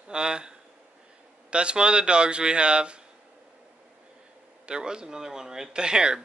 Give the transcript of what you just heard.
That's one of the dogs we have. There was another one right there.